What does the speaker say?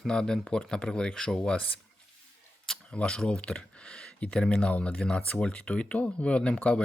На один порт, наприклад, якщо у вас ваш роутер і термінал на 12 вольт і то, і то, ви одним кабелем.